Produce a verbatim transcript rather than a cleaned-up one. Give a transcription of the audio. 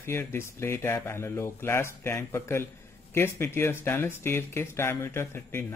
Display type analog clasp, tank buckle, case material stainless steel, case diameter thirty-nine.